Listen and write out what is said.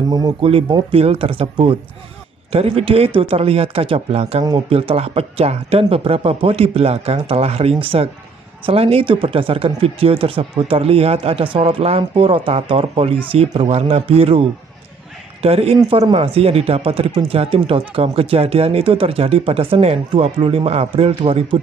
Memukuli mobil tersebut. Dari video itu terlihat kaca belakang mobil telah pecah dan beberapa bodi belakang telah ringsek. Selain itu, berdasarkan video tersebut terlihat ada sorot lampu rotator polisi berwarna biru. Dari informasi yang didapat tribunjatim.com, kejadian itu terjadi pada Senin 25 April 2022.